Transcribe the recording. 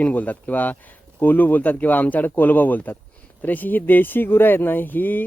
बोलतात किंवा कोलू बोलतात किंवा आमच्याकडे कोलबा बोलतात. तर अशी ही देशी गुरं आहेत ना, ही.